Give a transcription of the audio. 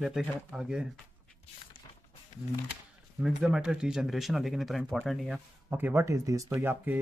लेते हैं आगे मिक्सोमेटस डीजनरेशन, लेकिन इतना इंपॉर्टेंट नहीं है। Okay, what is this? तो ये आपके